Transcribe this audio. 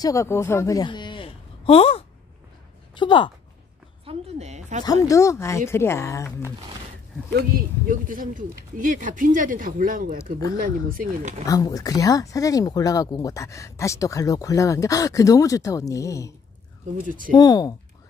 하셔갖고서 그냥. 어? 줘봐. 삼두네. 삼두? 아이, 그래. 여기도 삼두. 이게 다 빈자리는 다 골라간 거야. 그 못난이 못생긴 애들. 아, 뭐, 그래? 사장님이 골라갖고 온 거 다, 다시 또 갈로 골라간 게, 그 너무 좋다, 언니. 너무 좋지? 어.